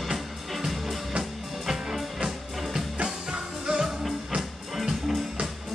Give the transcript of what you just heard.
Don't stop the love.